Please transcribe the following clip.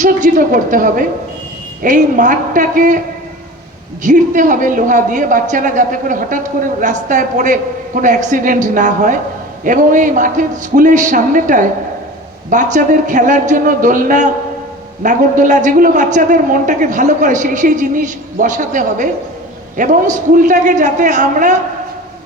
সুসজ্জিত করতে হবে। এই মাঠটাকে ঘিরতে হবে লোহা দিয়ে, বাচ্চারা যাতে করে হঠাৎ করে রাস্তায় পড়ে কোনো অ্যাক্সিডেন্ট না হয়। এবং এই মাঠের স্কুলের সামনেটায় বাচ্চাদের খেলার জন্য দোলনা, নাগরদোলা, যেগুলো বাচ্চাদের মনটাকে ভালো করে সেই সেই জিনিস বসাতে হবে। এবং স্কুলটাকে যাতে আমরা